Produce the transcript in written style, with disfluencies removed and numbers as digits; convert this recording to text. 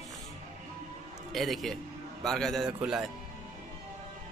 ये देखिए बाहर का दरवाजा खुला है।